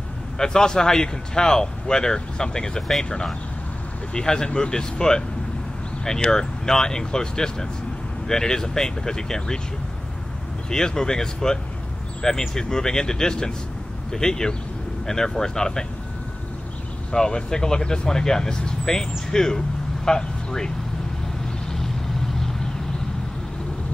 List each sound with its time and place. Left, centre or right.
0.4 s speech: centre
6.2 s speech: centre
10.7 s speech: centre
17.1 s speech: centre
21.7 s vehicle: centre